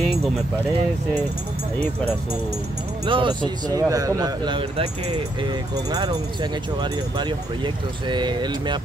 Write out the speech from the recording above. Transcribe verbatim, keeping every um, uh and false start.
Me parece, ahí para su, para su No, sí, sí, trabajo. ¿Cómo la, la, la verdad que eh, con Aaron se han hecho varios, varios proyectos. Eh, él me ha